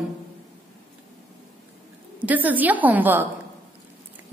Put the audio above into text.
This is your homework.